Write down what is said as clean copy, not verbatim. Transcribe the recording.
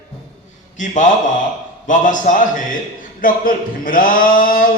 की Babasaheb doctor Bhimrao.